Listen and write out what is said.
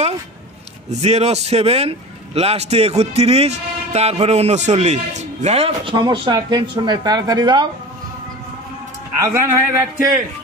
07, লাস্টে 31, তারপরে 39। যাই হোক, সমস্যা টেনশন নাই, তাড়াতাড়ি দাও, আজান হয়ে যাচ্ছে।